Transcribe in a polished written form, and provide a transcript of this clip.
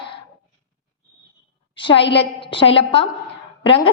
Shailappa, Ranga.